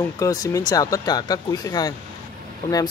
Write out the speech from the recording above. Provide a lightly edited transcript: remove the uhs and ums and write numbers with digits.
Cơ xin mến chào tất cả các quý khách hàng. Hôm nay em.